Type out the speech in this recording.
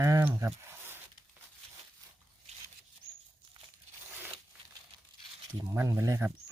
ามครับ จิ้มมันไปเลยครับ